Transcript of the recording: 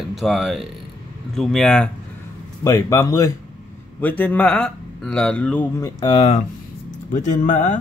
Điện thoại Lumia 730 với tên mã là Lumia, với tên mã.